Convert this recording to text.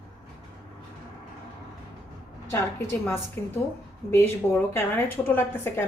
4 KG মাছ কিন্তু বেশ বড়, ক্যামেরায় ছোট লাগতেছে কেন?